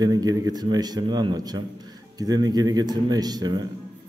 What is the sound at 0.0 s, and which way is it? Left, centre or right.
A man's voice, centre.